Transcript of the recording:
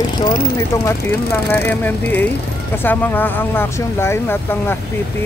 Nitong team ng MMDA kasama nga ang Action Line at ang PP.